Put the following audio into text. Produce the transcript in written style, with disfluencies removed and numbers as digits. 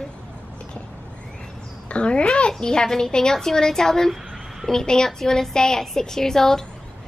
Okay. All right. Do you have anything else you want to tell them? Anything else you want to say at 6 years old?